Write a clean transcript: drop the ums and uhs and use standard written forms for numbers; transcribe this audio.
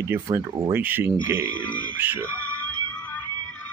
Different racing games.